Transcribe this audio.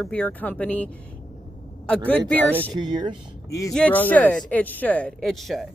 Beer Company. A good beer. Are they 2 years? Yeah, it should. It should. It should.